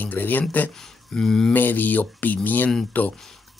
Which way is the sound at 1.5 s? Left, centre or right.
Left.